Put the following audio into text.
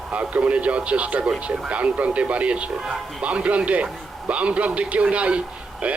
আক্রমণে যাওয়ার চেষ্টা করছে, ডান প্রান্তে বাড়িয়েছে, বাম প্রান্তে কেউ নাই।